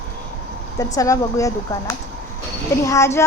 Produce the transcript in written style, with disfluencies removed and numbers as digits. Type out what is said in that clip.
तर चला बघूया दुकानात. तर ह्या ज्या